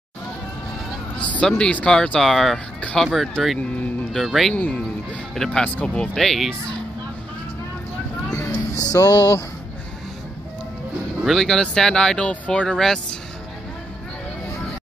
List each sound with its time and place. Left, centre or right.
1.1 s speech: centre
4.6 s speech: left
5.3 s speech: centre
5.6 s speech: centre
6.1 s speech: centre
8.3 s speech: left
11.2 s speech: centre